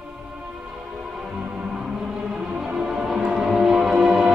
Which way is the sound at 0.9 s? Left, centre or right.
Centre.